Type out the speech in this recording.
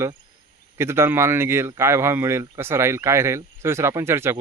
किती टन माल निघेल, काय भाव मिळेल, कसं राहील, काय राहील, सविस्तर आपण चर्चा करू.